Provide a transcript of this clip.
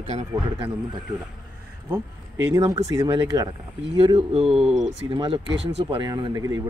എടുക്കാനോ ഫോട്ടോ എടുക്കാനൊന്നും പറ്റില്ല. അപ്പം ഇനി നമുക്ക് സിനിമയിലേക്ക് കടക്കാം. അപ്പോൾ ഈ ഒരു സിനിമ ലൊക്കേഷൻസ് പറയുകയാണെന്നുണ്ടെങ്കിൽ ഇവിടെ.